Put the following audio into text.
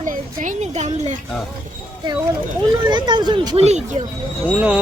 જઈને ગામડે તે ઓલો ઊનો લેતા આવજો ને, ભૂલી ગયો. ઉનો.